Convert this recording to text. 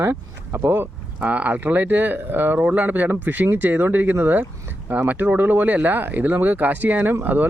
അപ്പോൾ അൾട്രാലൈറ്റ് റോഡിലാണ് ഇപ്പോൾ ചേട്ടൻ ഫിഷിങ് ചെയ്തുകൊണ്ടിരിക്കുന്നത്. മറ്റു റോഡുകൾ പോലെയല്ല, ഇതിൽ നമുക്ക് കാസ്റ്റ് ചെയ്യാനും അതുപോലെ.